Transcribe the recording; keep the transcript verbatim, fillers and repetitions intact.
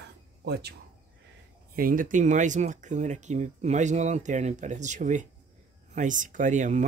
Ótimo. E ainda tem mais uma câmera aqui, mais uma lanterna, me parece. Deixa eu ver. Aí se clareia.